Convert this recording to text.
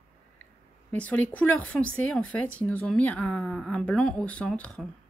Mais sur les couleurs foncées, en fait, ils nous ont mis un blanc au centre.